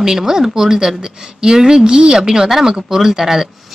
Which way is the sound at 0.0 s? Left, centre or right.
Centre.